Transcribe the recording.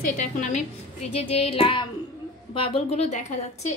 এটা এখন আমি এই যে বাবলগুলো দেখা যাচ্ছে।